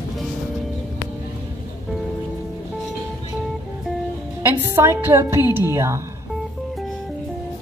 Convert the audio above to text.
Encyclopedia.